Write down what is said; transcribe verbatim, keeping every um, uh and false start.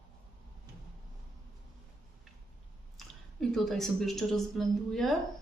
I tutaj sobie jeszcze rozblenduję.